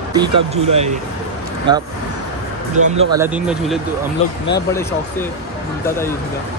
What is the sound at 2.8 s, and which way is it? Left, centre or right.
Speech, right.